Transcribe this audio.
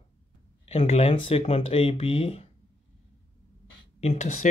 and line segment AB intersect.